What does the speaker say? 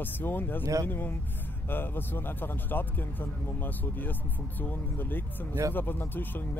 Version, ja, so eine Minimum-Version einfach an den Start gehen könnten, wo mal so die ersten Funktionen hinterlegt sind. Das muss aber natürlich schon.